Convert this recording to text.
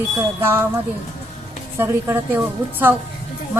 गावामध्ये सगळीकडे ते उत्सव.